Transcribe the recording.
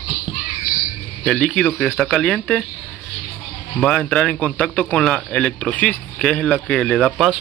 El líquido que está caliente va a entrar en contacto con la electroswitch, que es la que le da paso